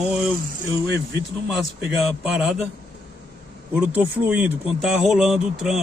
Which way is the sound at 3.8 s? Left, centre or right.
Centre.